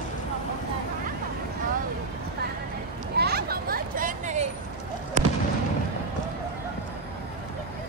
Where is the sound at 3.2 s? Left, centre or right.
Right.